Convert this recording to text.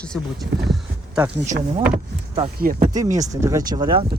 Щось бути. Так, нічого нема. Так, є п'ятимісний, до речі, варіант.